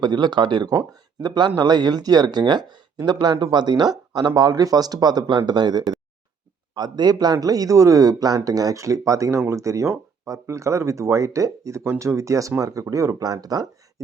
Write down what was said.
பதிவில் காட்டியிருக்கோம். இந்த பிளான்ட் நல்லா ஹெல்த்தியாக இருக்குங்க. இந்த பிளான்ட்டும் பார்த்தீங்கன்னா நம்ம ஆல்ரெடி ஃபஸ்ட்டு பார்த்த பிளான்ட்டு தான் இது. அதே பிளான்ட்டில் இது ஒரு பிளான்ட்டுங்க. ஆக்சுவலி பார்த்தீங்கன்னா உங்களுக்கு தெரியும், purple colour with white. இது கொஞ்சம் வித்தியாசமாக இருக்கக்கூடிய ஒரு பிளான்ட் தான்.